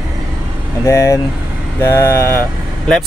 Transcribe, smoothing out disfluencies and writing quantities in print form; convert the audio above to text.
And then the left.